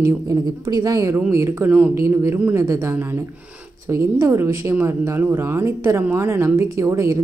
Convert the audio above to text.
New. எனக்கு இப்படி தான் என் ரூம் இருக்கணும் அப்படின்னு விரும்பினது தான் நான். ஸோ எந்த ஒரு விஷயமா இருந்தாலும் ஒரு ஆணித்தரமான நம்பிக்கையோடு.